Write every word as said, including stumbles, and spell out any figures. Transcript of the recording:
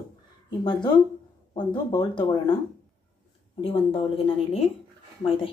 ಈ ಮೊದಲು ಒಂದು ಬೌಲ್ ತೊಗೊಳ್ಳೋಣ. ನೋಡಿ, ಒಂದು ಬೌಲ್ಗೆ ನಾನಿಲ್ಲಿ ಮೈದಾ.